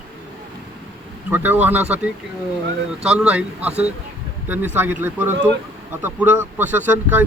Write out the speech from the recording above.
छोट्या वाहनासाठी चालू राहील असं त्यांनी सांगितलं. परंतु आता पुढं प्रशासन काय.